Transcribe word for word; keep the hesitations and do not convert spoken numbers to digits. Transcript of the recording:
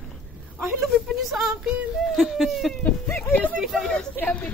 Ay, lumipad niyo sa akin. Christina, you're scamming.